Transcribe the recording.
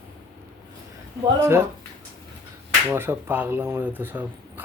বলো না। তোমার সব পাগলাম হয়ে তো সব।